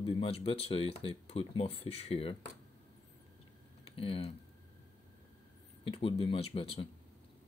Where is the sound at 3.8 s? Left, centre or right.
Left.